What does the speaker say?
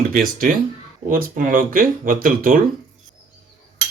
Paste, ஒரு spoon அளவுக்கு வத்தல் தூள்.